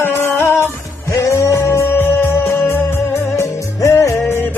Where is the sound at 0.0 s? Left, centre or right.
Left.